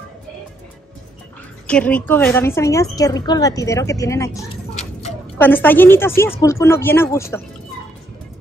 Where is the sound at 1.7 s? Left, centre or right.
Centre.